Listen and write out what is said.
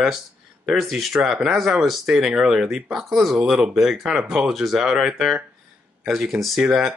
There's the strap, and as I was stating earlier, the buckle is a little big, kind of bulges out right there, as you can see that.